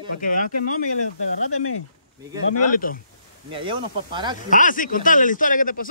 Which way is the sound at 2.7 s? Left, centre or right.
Left.